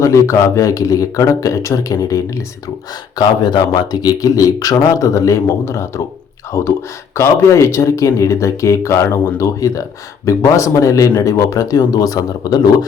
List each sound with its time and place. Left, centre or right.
0.0 s speech: left
3.2 s speech: left